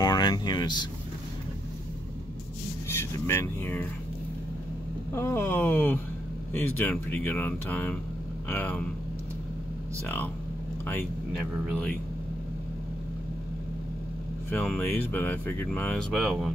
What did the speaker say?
Morning. He should have been here. Oh, he's doing pretty good on time. So I never really film these, but I figured might as well.